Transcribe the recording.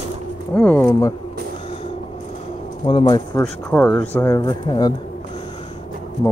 Oh, one of my first cars I ever had.